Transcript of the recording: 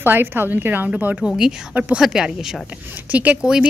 5000 के round about होगी और बहुत प्यारी ये शर्ट है, ठीक है। कोई भी।